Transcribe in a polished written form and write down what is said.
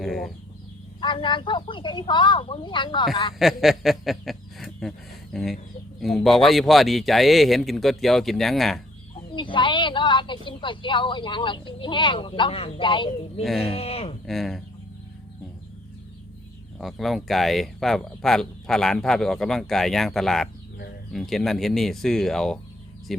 อ อันนั้นโทรคุยกับอีพ่อบ่มีหยังดอกอ่ะ เออบอกว่าอีพ่อดีใจ เห็นกินก๋วยเตี๋ยวกินหยังอ่ะ ดีใจแล้วว่าไปกินก๋วยเตี๋ยวอหยังล่ะกินมีแห้งเราดีใจ มีแห้ง เออออกกำลังกายพาหลานพาไปออกกำลังกายย่างตลาด เห็นนั่นเห็นนี่ซื้อเอาสิ